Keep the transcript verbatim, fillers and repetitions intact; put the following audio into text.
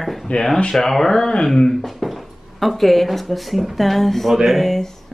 Yeah, shower and Okay, las cositas. Bidet. This.